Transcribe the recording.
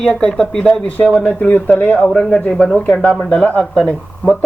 ಕೈತಪ್ಪಿದ ವಿಷಯವನ್ನು ತಿಳಿಯುತ್ತಲೇ ಔರಂಗಜೇಬನು ಕೆಂಡಾಮಂಡಲ ಆಗ್ತಾನೆ. ಮತ್ತು.